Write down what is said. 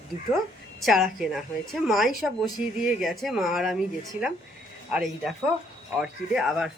দুটো চারা কেনা হয়েছে, মাই সব বসিয়ে দিয়ে গেছে, মা আর আমি গেছিলাম। আর এই দেখো অর্কিডে আবার।